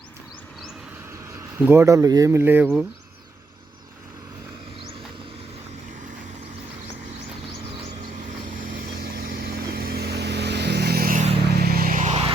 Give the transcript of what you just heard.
గోడలు ఏమి లేవు.